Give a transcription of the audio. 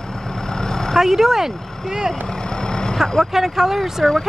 How you doing? Good. What kind of colors or what